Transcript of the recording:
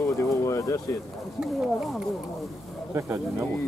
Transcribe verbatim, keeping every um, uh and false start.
Ovdje, ovo je deset. Čekaj, ne mogu.